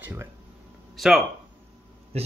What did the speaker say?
To it. So, this